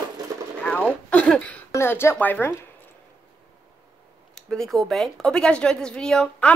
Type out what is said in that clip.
Ow. Jet Wyvern. Really cool bey. Hope you guys enjoyed this video. I'm